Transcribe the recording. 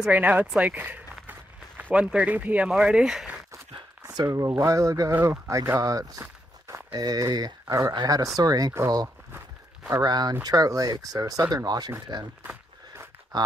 Right now it's like 1:30 p.m. already. So a while ago I had a sore ankle around Trout Lake, so southern Washington.